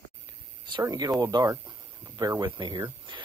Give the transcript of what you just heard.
It's starting to get a little dark, but bear with me here.